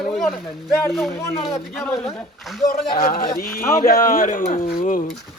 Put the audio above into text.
ആരീരാരോ.